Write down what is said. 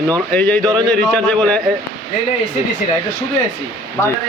এই যে এই ধরনের রিচার্জেবল। এটা এসি ডিসি না, এটা শুধু এসি। বাজারে।